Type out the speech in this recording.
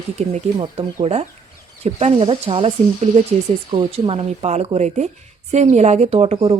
కిందకి మొత్తం కూడా. చెప్పాను కదా, చాలా సింపుల్గా చేసేసుకోవచ్చు మనం ఈ పాలకూర అయితే. సేమ్ ఇలాగే తోటకూర.